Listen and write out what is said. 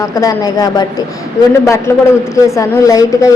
ఒక్కదాన్నే కాబట్టి. ఇవన్నీ బట్టలు కూడా ఉతికేసాను. లైట్గా.